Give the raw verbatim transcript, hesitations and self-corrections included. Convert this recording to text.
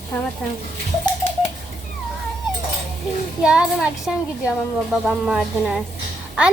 Tamam tamam. Yarın akşam gidiyorum ama babam Mardin'e.